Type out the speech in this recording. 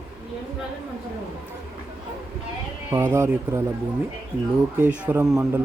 16 ఎకరాల భూమి లోకేశ్వరం మండలం.